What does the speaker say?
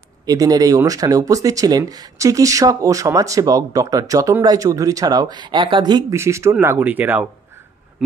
এদিনের এই অনুষ্ঠানে উপস্থিত ছিলেন চিকিৎসক ও সমাজসেবক ডক্টর যতন রায় চৌধুরী ছাড়াও একাধিক বিশিষ্ট নাগরিকেরাও।